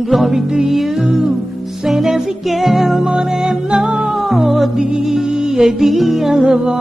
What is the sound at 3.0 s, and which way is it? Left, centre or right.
Music, centre.